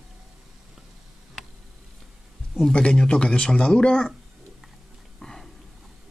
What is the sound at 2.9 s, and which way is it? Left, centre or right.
Speech, centre.